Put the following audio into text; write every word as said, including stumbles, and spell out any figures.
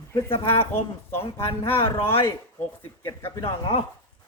พฤษภาคม สองพันห้าร้อยหกสิบเจ็ด ครับพี่น้องเนาะ